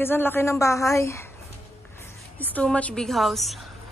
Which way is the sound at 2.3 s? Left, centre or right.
Centre.